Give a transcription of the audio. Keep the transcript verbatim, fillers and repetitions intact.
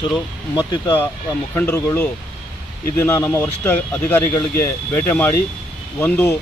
ಮತ್ತಿತರ ಮುಖಂಡರುಗಳು ಈ ದಿನ ನಮ್ಮ ವರಿಷ್ಠ ಅಧಿಕಾರಿಗಳಿಗೆ ಭೇಟಿ ಮಾಡಿ ಒಂದು.